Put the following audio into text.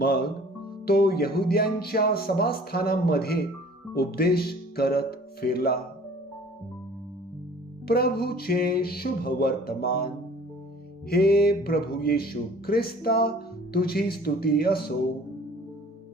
मग तो यहुद्यांच्या सभास्थानामध्ये उपदेश करत फिरला. प्रभूचे शुभ वर्तमान. हे प्रभू येशू ख्रिस्ता, तुझी स्तुती असो.